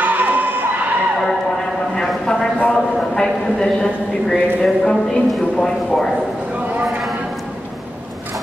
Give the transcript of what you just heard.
And 1 1/2 somersault in the pike position, degree of difficulty 2.4.